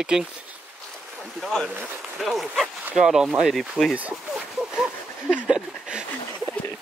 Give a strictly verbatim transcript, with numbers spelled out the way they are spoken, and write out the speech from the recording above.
God, no. God almighty, please.